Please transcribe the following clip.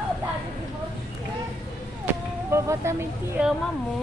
Saudade de você. Vovó também te ama muito.